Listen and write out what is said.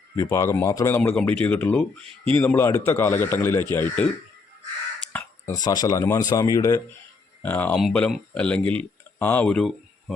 വിഭാഗം മാത്രമേ നമ്മൾ കംപ്ലീറ്റ് ചെയ്തിട്ടുള്ളൂ. ഇനി നമ്മൾ അടുത്ത കാലഘട്ടങ്ങളിലേക്കായിട്ട് സാക്ഷാൽ ഹനുമാൻ സ്വാമിയുടെ അമ്പലം അല്ലെങ്കിൽ ആ ഒരു